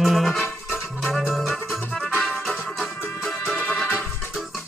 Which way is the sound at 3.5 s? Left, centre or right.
Left.